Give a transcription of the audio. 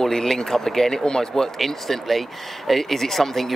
Link up again. It almost worked instantly. Is it something you